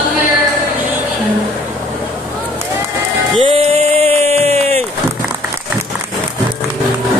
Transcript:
Yay!